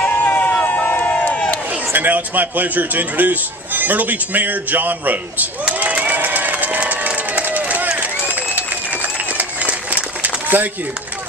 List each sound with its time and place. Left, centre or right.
0.0 s a sound: left
1.1 s crowd: left
2.0 s a man's voice: right
5.8 s run: right
8.3 s applause: right